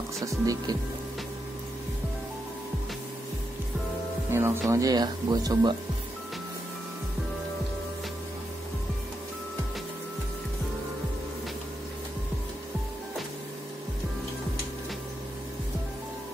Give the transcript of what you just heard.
Paksa sedikit. Ini langsung aja ya, gue coba.